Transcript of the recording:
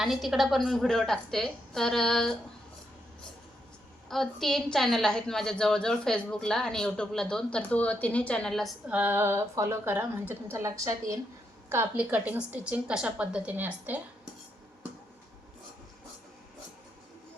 आणि तिकडं पण मी व्हिडिओ टाकते. तर 3 चॅनल आहेत माझ्या जवळजवळ, फेसबुकला आणि यूट्यूबला 2. तर तो तिन्ही चॅनलला फॉलो करा, म्हणजे तुमच्या लक्षात येईल का आपली कटिंग स्टिचिंग कशा पद्धतीने असते.